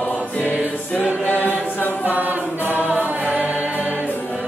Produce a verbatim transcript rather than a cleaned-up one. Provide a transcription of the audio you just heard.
Til synden, som fanger alle.